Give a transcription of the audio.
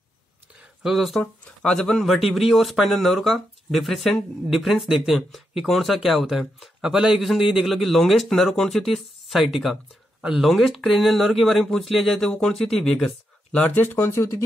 Hello दोस्तों, आज अपन vertebrae और स्पाइनल नर्व का डिफरेंस देखते हैं कि कौन सा क्या होता है। अब पहला एक क्वेश्चन ये देख लो कि लॉन्गेस्ट नर्व कौन सी होती है, साइटिका। और longest cranial nerve के बारे में पूछ लिया जाए तो वो कौन सी होती है, वेगस। लार्जेस्ट कौन सी होती थी?